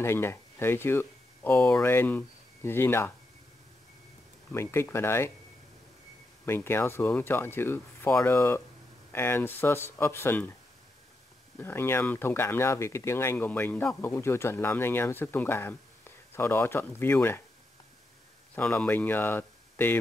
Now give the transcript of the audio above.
Hình này, thấy chữ Origin, mình kích vào đấy, mình kéo xuống chọn chữ Folder and Search Option. Anh em thông cảm nhá, vì cái tiếng Anh của mình đọc nó cũng chưa chuẩn lắm, anh em hết sức thông cảm. Sau đó chọn View này, sau là mình tìm.